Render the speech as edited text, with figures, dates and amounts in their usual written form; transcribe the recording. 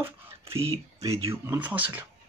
في فيديو منفصل.